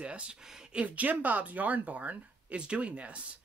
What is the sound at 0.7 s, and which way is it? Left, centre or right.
Speech, right.